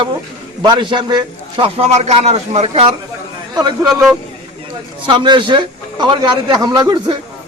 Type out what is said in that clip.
বাড়ির সামনে চশমা মার্কা, আনারস মার্কার অনেকগুলো লোক সামনে এসে আমার গাড়িতে হামলা করছে।